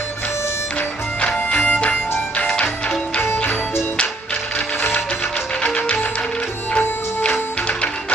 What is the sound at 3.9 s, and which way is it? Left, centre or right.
Music, left.